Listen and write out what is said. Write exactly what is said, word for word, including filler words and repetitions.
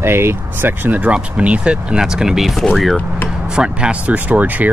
A section that drops beneath it, and that's gonna be for your front pass-through storage here.